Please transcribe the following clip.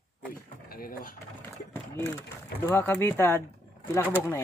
Uy, ano na ba? Sige. Duha ka bitad, pila ka buok na?